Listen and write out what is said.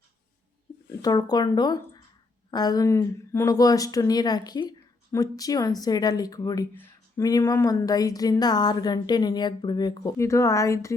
ತೊಳ್ಕೊಂಡು ಅದನ್ನು ಮುಳುಗುವಷ್ಟು ನೀರು ಹಾಕಿ ಮುಚ್ಚಿ ಒಂದು ಸೈಡಲ್ಲಿ ಇಕ್ಬಿಡಿ. ಮಿನಿಮಮ್ ಒಂದು 5ರಿಂದ 6 ಗಂಟೆ ನೆನೆಯೋಕೆ ಬಿಡಬೇಕು. ಇದು 5.